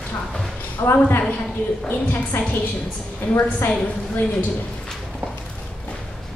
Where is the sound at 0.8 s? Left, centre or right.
Left.